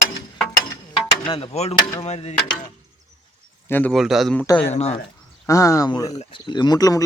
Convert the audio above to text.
அண்ணா, இந்த போல்டு முட்டுற மாதிரி தெரியுது. எந்த போல்ட்டு? அது முட்டாதுண்ணா. ஆ, முட்டல. முட்டல.